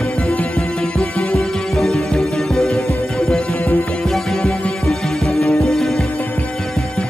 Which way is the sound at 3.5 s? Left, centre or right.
Left.